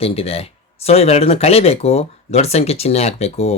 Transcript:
ಇದೆ. ಸೊ ಇವೆರಡನ್ನು ಕಳಿಬೇಕು, ದೊಡ್ಡ ಸಂಖ್ಯೆ ಚಿಹ್ನೆ ಹಾಕಬೇಕು.